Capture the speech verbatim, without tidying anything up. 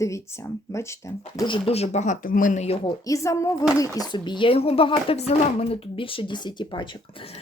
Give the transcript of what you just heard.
Дивіться, бачите, дуже-дуже багато в мене його і замовили, і собі. Я його багато взяла, в мене тут більше десяти пачок.